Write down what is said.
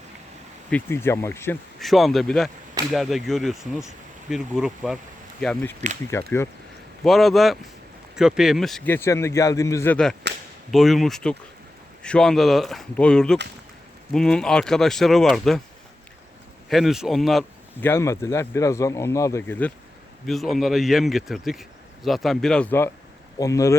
Piknik yapmak için. Şu anda bile ileride görüyorsunuz bir grup var. Gelmiş piknik yapıyor. Bu arada köpeğimiz geçen de geldiğimizde de doyurmuştuk. Şu anda da doyurduk. Bunun arkadaşları vardı. Henüz onlar gelmediler. Birazdan onlar da gelir. Biz onlara yem getirdik. Zaten biraz da onları